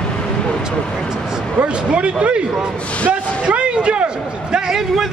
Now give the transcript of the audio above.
Verse 43. The stranger that is.